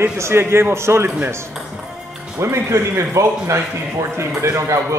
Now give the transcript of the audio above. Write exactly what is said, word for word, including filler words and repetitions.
Need to see a game of solidness. Women couldn't even vote in nineteen fourteen, but they don't got Will.